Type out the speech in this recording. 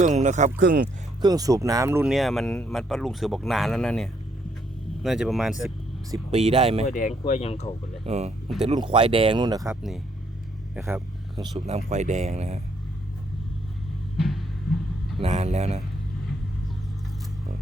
รื่องนะครับ เครื่องสูบน้ำรุ่นเนี้ยมันป้าลุงเสือบอกนานแล้วนะเนี่ย น่าจะประมาณ10ปีได้ไหม กล้วยแดงกล้วยยังเข้ากันเลย เออตั้งแต่รุ่นควายแดงนู่นนะครับนี่นะครับ เครื่องสูบน้ำควายแดงนะฮะนานแล้วนะ